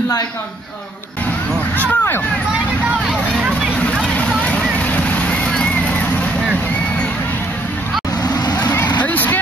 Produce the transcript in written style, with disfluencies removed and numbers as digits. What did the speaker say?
Like Smile. Are you scared?